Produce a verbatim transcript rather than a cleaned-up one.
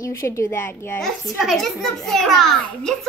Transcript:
You should do that, guys. You should Just subscribe. Just subscribe.